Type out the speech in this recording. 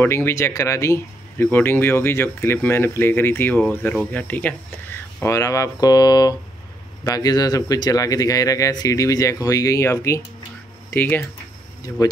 Recording भी check करा दी, recording भी होगी, जो क्लिप मैंने प्ले करी थी वो उधर हो गया, ठीक है। और अब आपको बाकी तो सब कुछ चला के दिखाई रखा है। सीडी भी चेक हो ही गई आपकी, ठीक है। जब वो।